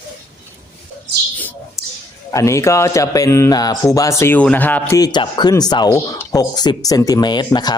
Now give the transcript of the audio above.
อันนี้ก็จะเป็นพลูบราซิลนะครับที่จับขึ้นเสา 60 เซนติเมตรนะครับ